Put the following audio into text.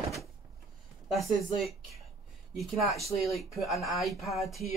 This is like, you can actually like put an iPad here.